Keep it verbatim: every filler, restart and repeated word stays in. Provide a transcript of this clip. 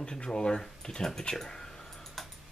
Controller to temperature.